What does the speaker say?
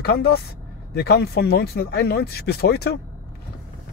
Kann das. Der kann von 1991 bis heute.